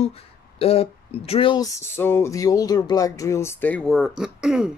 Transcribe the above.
drills. So the older black drills, they were